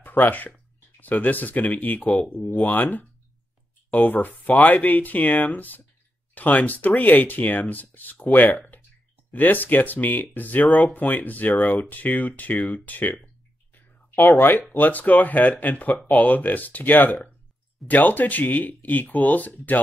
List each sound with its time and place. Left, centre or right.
0.0 s speech: left
2.0 s speech: left
2.3 s speech: left